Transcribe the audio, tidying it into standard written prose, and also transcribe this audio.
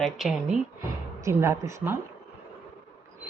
చేయండి. జిందా తిలిస్మాత్.